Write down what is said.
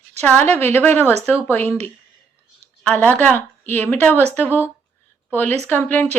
చాలా విలువైన వస్తువు పోయింది. అలాగా, ఏమిటా వస్తువు? Police complaint.